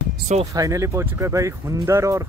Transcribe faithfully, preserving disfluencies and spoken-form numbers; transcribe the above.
सो finally पहुंच चुके हैं भाई हुंदर और।